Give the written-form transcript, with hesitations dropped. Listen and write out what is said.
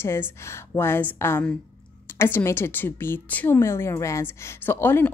Was estimated to be 2 million rands. So all in